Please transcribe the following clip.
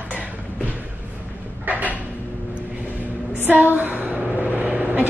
So I